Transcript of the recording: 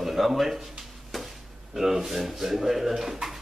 לגמרי. יהיה לנו את האמצעים האלה.